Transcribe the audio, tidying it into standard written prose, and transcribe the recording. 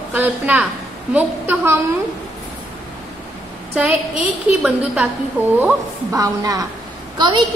कल्पना, मुक्त हम चाहे एक ही बंधुता की हो भावना। कवि।